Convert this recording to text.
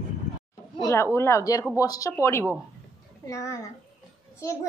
ଉହ୍ଲା ଉହ୍ଲା, ଯେରକୁ ବସିଛ ପଡ଼ିବ। ନା ନା। ସେ।